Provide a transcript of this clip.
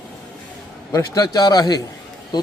भ्रष्टाचार आहे तो.